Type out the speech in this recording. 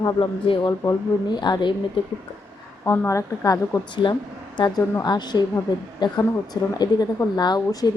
ভাবলাম যে অল্প অল্প নিই, আর এমনিতে একটু অন্য আর একটা কাজও করছিলাম, তার জন্য আর সেইভাবে দেখানো হচ্ছিল না। এদিকে দেখো লাউ বসিয়ে।